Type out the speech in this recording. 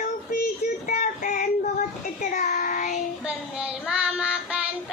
टोपी जूता पहन बहुत इतराए। बंदर मामा पहन।